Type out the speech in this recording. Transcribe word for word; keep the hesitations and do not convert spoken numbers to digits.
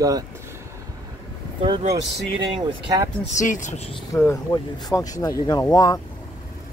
Got third row seating with captain seats, which is the what you function that you're gonna want.